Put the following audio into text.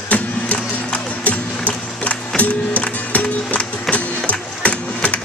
(no speech)